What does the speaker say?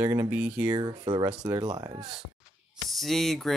They're gonna be here for the rest of their lives. See,